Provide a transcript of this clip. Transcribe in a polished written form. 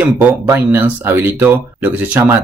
Tiempo, Binance habilitó lo que se llama